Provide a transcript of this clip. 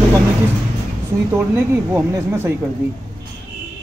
कमी थी सुई तोड़ने की, वो हमने इसमें सही कर दी।